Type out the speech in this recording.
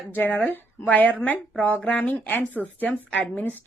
General Wireman Programming and Systems.